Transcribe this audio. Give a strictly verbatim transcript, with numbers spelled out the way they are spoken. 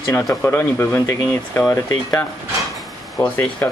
のところに部分的に使われていた合成皮革。